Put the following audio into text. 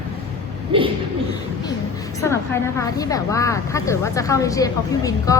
สำหรับใครนะคะที่แบบว่าถ้าเกิดว่าจะเข้า HDS เพราะพี่วินก็